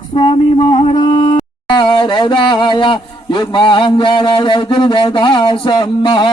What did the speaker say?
સ્વામી મહારાજ. હૃદય યુગ્માંગલદાસમ.